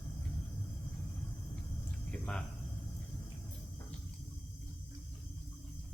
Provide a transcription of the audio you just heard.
เค็มมาก